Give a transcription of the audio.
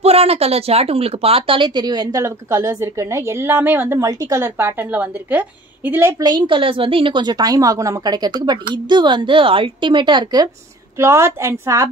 சூப்பரான colour chart. உங்களுக்கு பார்த்தாலே தெரியும் எந்த அளவுக்கு கலர்ஸ் இருக்குன்னு. எல்லாமே வந்து மல்டி கலர் பேட்டர்ன்ல வந்திருக்கு. இதுல பிளெயின் கலர்ஸ் வந்து இன்னும் கொஞ்சம் டைம் ஆகும் நம்ம கிடைக்கிறதுக்கு. பட் இது வந்து அல்டிமேட்டா இருக்கு. Cloth and fabric.